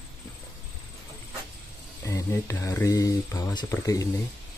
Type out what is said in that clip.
Ini dari bawah seperti ini.